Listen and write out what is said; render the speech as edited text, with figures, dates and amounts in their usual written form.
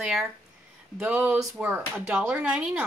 There. Those were $1.99.